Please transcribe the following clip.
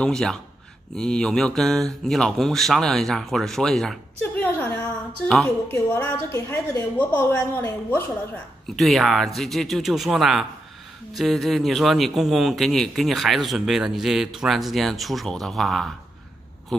东西啊，你有没有跟你老公商量一下，或者说一下？这不用商量啊，这是给我了，这给孩子的，我保管着的，我说了算。对呀，这就说呢，这你说你公公给你孩子准备的，你这突然之间出手的话，会。